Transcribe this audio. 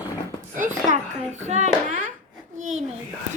3 dakika sonra yeni.